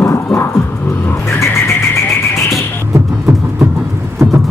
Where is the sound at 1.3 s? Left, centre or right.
Left.